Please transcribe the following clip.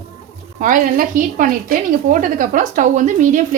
Oil நல்லா heat பண்ணிவிட்டு நீங்கள் போட்டதுக்கப்புறம் ஸ்டவ் வந்து மீடியம்.